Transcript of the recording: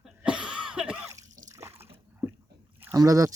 আমরা যাচ্ছি।